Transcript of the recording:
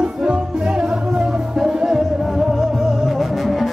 Frontera, frontera.